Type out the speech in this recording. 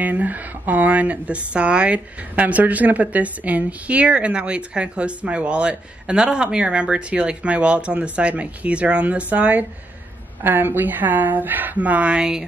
On the side. So we're just gonna put this in here, and that way it's kind of close to my wallet, and that'll help me remember too, like if my wallet's on the side, my keys are on the side. We have my